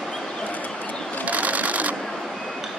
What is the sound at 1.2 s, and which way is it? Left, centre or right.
Sewing machine, right.